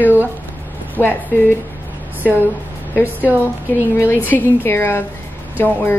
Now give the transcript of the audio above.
Wet food, so they're still getting really taken care of. Don't worry.